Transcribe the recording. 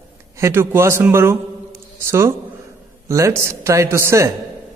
সেইটো কোৱাচোন বাৰু। So let's try to say.